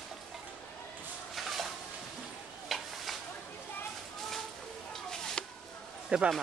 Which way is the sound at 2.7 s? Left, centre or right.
Centre.